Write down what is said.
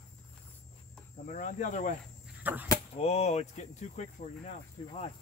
Coming around the other way. Oh, it's getting too quick for you now. It's too high.